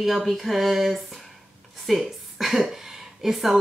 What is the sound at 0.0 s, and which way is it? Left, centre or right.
A woman's voice, centre.